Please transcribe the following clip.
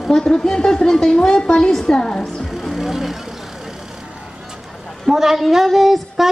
439 palistas. Modalidades.